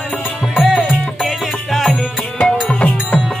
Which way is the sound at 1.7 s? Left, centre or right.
Centre.